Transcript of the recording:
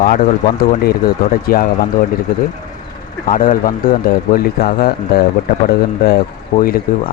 ஆடுகள் வந்து கொண்டே இருக்குது, தொடர்ச்சியாக வந்து கொண்டிருக்குது. ஆடுகள் வந்து அந்த வெள்ளிக்காக அந்த வெட்டப்படுகின்ற கோயிலுக்கு.